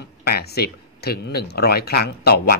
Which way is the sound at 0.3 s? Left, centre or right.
Left.